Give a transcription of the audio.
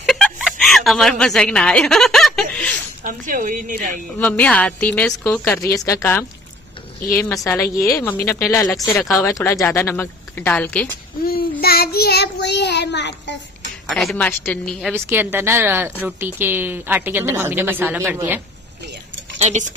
हमारे मजाक ना आया, हमसे हो ही नहीं रही है। मम्मी हाथी में इसको कर रही है इसका काम। ये मसाला ये मम्मी ने अपने लिए अलग से रखा हुआ है, थोड़ा ज्यादा नमक डाल के। दादी है पूरी है मास्टर, हेड मास्टरनी। अब इसके अंदर ना रोटी के आटे के अंदर मम्मी ने मसाला भर दिया है। अब इस।